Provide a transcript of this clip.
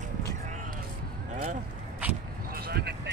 Ha?